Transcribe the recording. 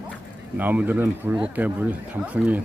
나무들은 붉게 물이 단풍이.